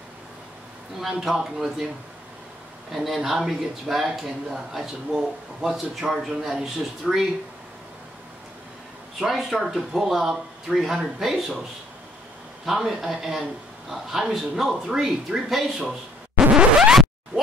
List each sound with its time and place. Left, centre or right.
1.0 s speech: centre
2.9 s speech: centre
9.2 s speech: centre
12.6 s speech: centre
16.5 s scratch: centre